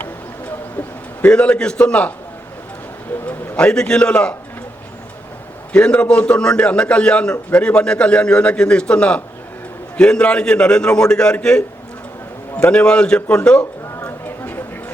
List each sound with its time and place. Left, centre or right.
1.3 s a man's voice: centre
3.2 s bird: left
4.0 s a man's voice: left
5.7 s a man's voice: centre
12.6 s a man's voice: centre
14.3 s a sound: left